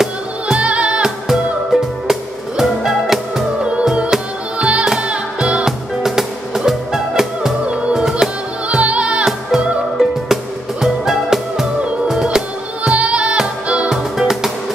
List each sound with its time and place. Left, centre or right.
0.6 s music: right
1.3 s music: centre
3.6 s music: centre
5.7 s music: centre
7.6 s music: centre
9.9 s music: centre